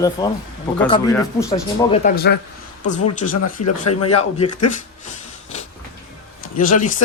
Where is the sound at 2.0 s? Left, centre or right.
Left.